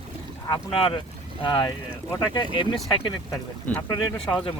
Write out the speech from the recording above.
আপনার ওটাকে এমনি সাইকেল নিতে পারবেন। আপনার রেণু সহজে।